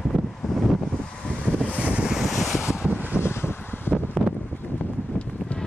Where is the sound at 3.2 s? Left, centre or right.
Left.